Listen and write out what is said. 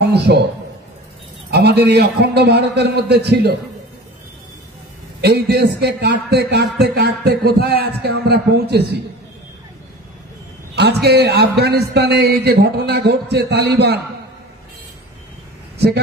অংশ আমাদের এই অখণ্ড ভারতের মধ্যে ছিল। এই দেশকে কাটতে কাটতে কাটতে কোথায় আজকে আমরা পৌঁছেছি। আজকে আফগানিস্তানে এই যে ঘটনা ঘটছে, তালিবান, সেখানে।